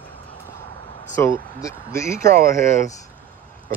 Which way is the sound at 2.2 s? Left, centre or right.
Right.